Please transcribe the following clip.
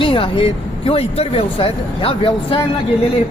आहेत किंवा इतर व्यवसाय आहेत, ह्या व्यवसायांना गेलेले.